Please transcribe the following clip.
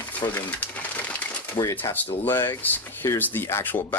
For them where you attach the legs. Here's the actual back.